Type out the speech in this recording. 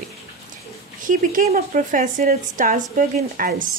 He became a professor at Strasbourg in Alsace.